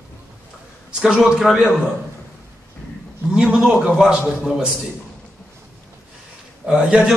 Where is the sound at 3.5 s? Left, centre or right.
Centre.